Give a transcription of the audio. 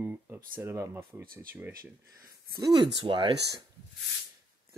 Upset about my food situation. Fluids wise,